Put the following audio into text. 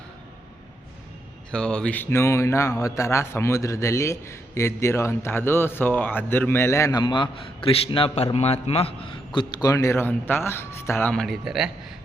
So ವಿಷ್ಣುವಿನ ಅವತಾರ ಸಮುದ್ರದಲ್ಲಿ ಎದ್ದಿರೋ ಅಂಥದ್ದು. ಸೊ ಅದ್ರ ಮೇಲೆ ನಮ್ಮ ಕೃಷ್ಣ ಪರಮಾತ್ಮ ಕುತ್ಕೊಂಡಿರೋ ಅಂಥ ಸ್ಥಳ ಮಾಡಿದ್ದಾರೆ.